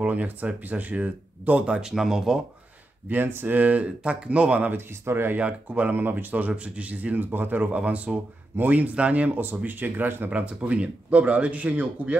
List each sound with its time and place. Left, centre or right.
0.0 s speech: right
1.7 s speech: centre
3.1 s speech: right
4.6 s speech: right
5.4 s speech: right
6.3 s a man's voice: right
10.3 s a man's voice: right